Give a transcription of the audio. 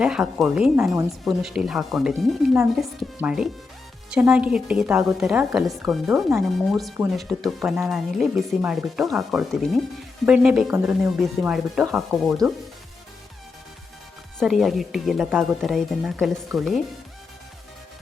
ಹಾಕ್ಕೊಳ್ಳಿ. ನಾನು 1 ಸ್ಪೂನಷ್ಟು ಇಲ್ಲಿ ಹಾಕ್ಕೊಂಡಿದ್ದೀನಿ, ಇಲ್ಲಾಂದರೆ ಸ್ಕಿಪ್ ಮಾಡಿ. ಚೆನ್ನಾಗಿ ಹಿಟ್ಟಿಗೆ ತಾಗೋ ಥರ ಕಲಿಸ್ಕೊಂಡು ನಾನು 3 ಸ್ಪೂನಷ್ಟು ತುಪ್ಪನ ನಾನಿಲ್ಲಿ ಬಿಸಿ ಮಾಡಿಬಿಟ್ಟು ಹಾಕ್ಕೊಳ್ತಿದ್ದೀನಿ. ಬೆಣ್ಣೆ ಬೇಕಂದ್ರೂ ನೀವು ಬಿಸಿ ಮಾಡಿಬಿಟ್ಟು ಹಾಕ್ಕೋಬೋದು. ಸರಿಯಾಗಿ ಹಿಟ್ಟಿಗೆಲ್ಲ ತಾಗೋ ಥರ ಇದನ್ನು ಕಲಿಸ್ಕೊಳ್ಳಿ.